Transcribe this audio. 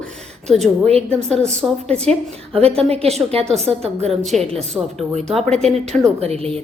તો જુઓ, એકદમ સરસ સોફ્ટ છે. હવે તમે કહેશો કે આ તો સતત ગરમ છે એટલે સોફ્ટ હોય, તો આપણે તેને ઠંડો કરી લઈએ.